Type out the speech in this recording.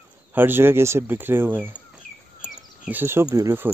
हर जगह कैसे बिखरे हुए हैं। This is so beautiful.